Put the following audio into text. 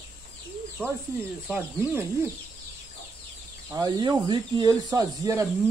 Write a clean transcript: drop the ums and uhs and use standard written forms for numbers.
Só essa aguinha aí. Aí eu vi que eles faziam, era.